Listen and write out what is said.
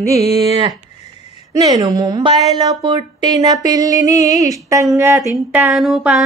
నేను ముంబైలో పుట్టిన పిల్లిని, ఇష్టంగా తింటాను.